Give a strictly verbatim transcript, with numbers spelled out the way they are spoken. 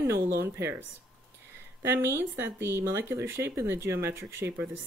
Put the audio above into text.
No lone pairs. That means that the molecular shape and the geometric shape are the